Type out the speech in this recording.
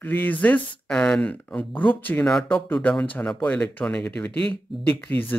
Increases and group ཅིག་ནང་ top to down ཆ་ན་པོ་ electronegativity decreases.